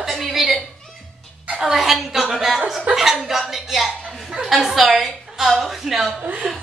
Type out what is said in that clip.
Let me read it. Oh, I hadn't gotten that. I hadn't gotten it yet. I'm sorry. Oh, no.